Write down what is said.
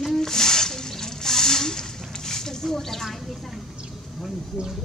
ទៅសួរតឡាយវាសិន។